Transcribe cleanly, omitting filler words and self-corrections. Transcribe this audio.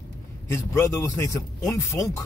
His brother was named some Unfunk.